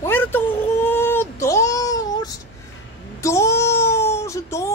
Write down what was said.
Puerto 2, 2, 2.